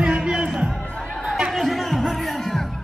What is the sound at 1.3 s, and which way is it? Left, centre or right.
Chatter, centre.